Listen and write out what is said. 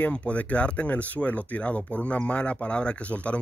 Tiempo de quedarte en el suelo tirado por una mala palabra que soltaron.